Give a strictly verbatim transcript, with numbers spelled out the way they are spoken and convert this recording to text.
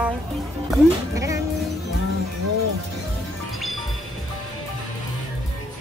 짜라란.